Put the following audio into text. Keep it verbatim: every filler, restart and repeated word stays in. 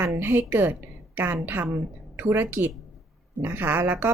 ให้เกิดการทำธุรกิจ นะคะ แล้วก็